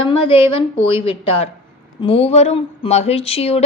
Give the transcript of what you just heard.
பிரம்மதேவன் போய்விட்டார். மூவரும் மகிழ்ச்சியுடன்.